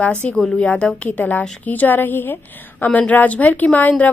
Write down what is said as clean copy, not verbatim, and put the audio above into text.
निवासी गोलू यादव की तलाश की जा रही है। अमन राजभर की मां इंदिरा।